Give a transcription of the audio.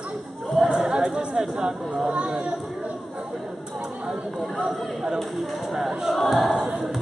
I just had Taco Bell. I'm good. I don't eat trash.